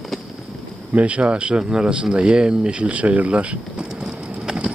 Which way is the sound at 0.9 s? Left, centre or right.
Right.